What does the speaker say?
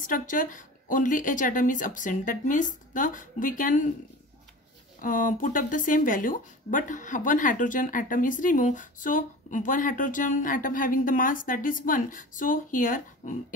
Structure only H atom is absent. That means we can put up the same value, but one hydrogen atom is removed. So one hydrogen atom having the mass, that is 1. So here.